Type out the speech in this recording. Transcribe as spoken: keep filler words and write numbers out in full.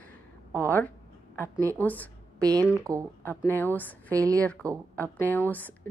और अपने उस पेन को, अपने उस फेलियर को, अपने उस।